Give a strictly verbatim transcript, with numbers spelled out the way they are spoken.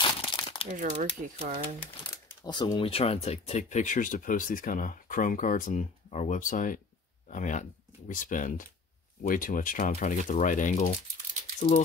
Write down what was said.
There's a rookie card. Also, when we try and take, take pictures to post these kind of chrome cards on our website, I mean, I, we spend way too much time trying to get the right angle. It's a little